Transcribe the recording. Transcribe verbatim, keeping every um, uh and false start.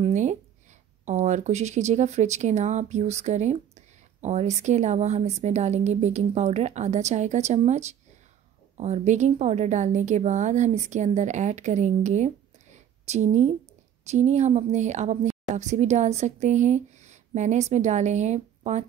हमने। और कोशिश कीजिएगा फ्रिज के ना आप यूज़ करें। और इसके अलावा हम इसमें डालेंगे बेकिंग पाउडर आधा चाय का चम्मच। और बेकिंग पाउडर डालने के बाद हम इसके अंदर ऐड करेंगे चीनी। चीनी हम अपने आप अपने हिसाब से भी डाल सकते हैं। मैंने इसमें डाले हैं पाँच।